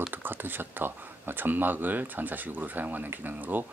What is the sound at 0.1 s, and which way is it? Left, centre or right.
Speech, right.